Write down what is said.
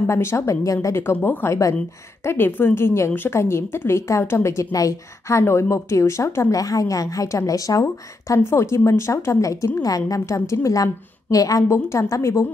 36 bệnh nhân đã được công bố khỏi bệnh. Các địa phương ghi nhận số ca nhiễm tích lũy cao trong đợt dịch này: Hà Nội 1.602.206, Thành phố Hồ Chí Minh 609.595, Nghệ An 484.